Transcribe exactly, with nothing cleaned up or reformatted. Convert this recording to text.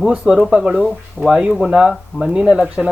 ಭೂಸ್ವರೂಪಗಳು, ವಾಯುಗುಣ, ಮಣ್ಣಿನ ಲಕ್ಷಣ.